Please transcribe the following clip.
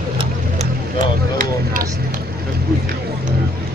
Да, здорово. Как гусеницы.